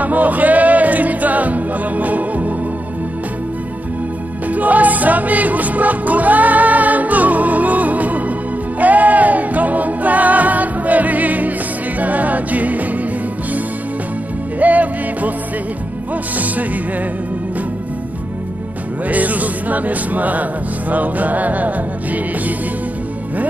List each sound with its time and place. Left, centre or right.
0.0 s music: right
4.5 s music: right
14.6 s music: right
19.0 s music: right